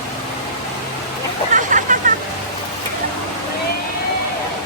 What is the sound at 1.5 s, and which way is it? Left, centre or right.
Hubbub, right.